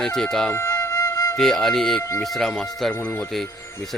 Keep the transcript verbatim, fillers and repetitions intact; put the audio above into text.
काम ते आणि एक मिश्रा मास्तर म्हणून होते. मिश्रा.